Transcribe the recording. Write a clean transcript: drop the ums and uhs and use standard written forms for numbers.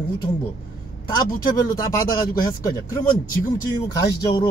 국토부 다 부처별로 다 받아가지고 했을 거냐. 그러면 지금쯤이면 가시적으로.